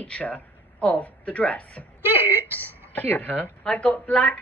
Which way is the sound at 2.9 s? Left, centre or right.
Left.